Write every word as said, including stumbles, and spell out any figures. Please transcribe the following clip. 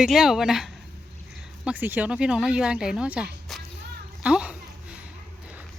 อีกแล้ววะนะ มักสีเขียวเนาะพี่น้องเนาะอยู่ทางใดเนาะจ้ะ เอ้า